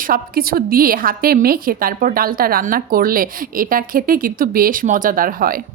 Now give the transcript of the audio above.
সব কিছু দিয়ে হাতে মেখে তারপর ডালটা রান্না করলে এটা খেতে কিন্তু বেশ মজাদার হয়।